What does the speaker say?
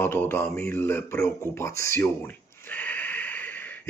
Da mille preoccupazioni.